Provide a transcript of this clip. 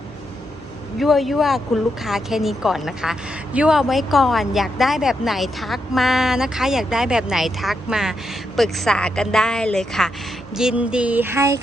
ยั่วยั่วคุณลูกค้าแค่นี้ก่อนนะคะ ยั่วไว้ก่อนอยากได้แบบไหนทักมานะคะ อยากได้แบบไหนทักมาปรึกษากันได้เลยค่ะ ยินดีให้